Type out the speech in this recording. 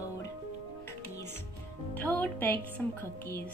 Toad. Cookies. Toad baked some cookies.